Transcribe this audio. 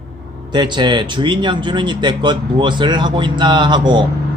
대체 주인 양주는 이때껏 무엇을 하고 있나 하고.